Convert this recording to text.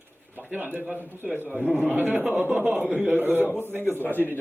막 되면 안 될 것 같은 포스가 있어가지고. 요새 포스 생겼어. 자신이.